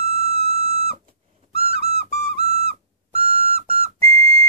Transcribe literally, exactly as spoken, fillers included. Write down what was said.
(no speech)